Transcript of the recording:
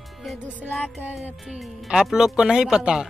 ये दूसरा के अथी। आप लोग को नहीं पता?